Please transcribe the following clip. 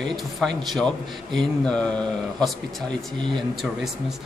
To find job in hospitality and tourism.